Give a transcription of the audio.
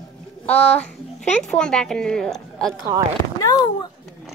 Transform back into a car. No!